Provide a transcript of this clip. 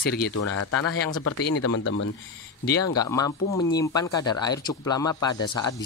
Gitu. Nah, tanah yang seperti ini teman-teman, dia nggak mampu menyimpan kadar air cukup lama pada saat di